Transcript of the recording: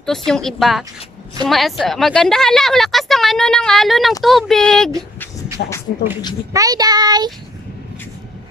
Tapos yung iba. Maganda hala, ang lakas ng ano ng alon ng tubig. Lakas ng tubig. Hi, Day!